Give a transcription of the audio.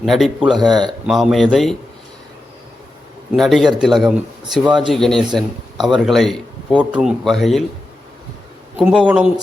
நடிப்புலக மாமேதை நடிகர் திலகம் சிவாஜி கணேசன் அவர்களை போற்றும் வகையில் கும்பகோணம்.